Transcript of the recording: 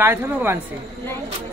आए थे भगवान से? नहीं।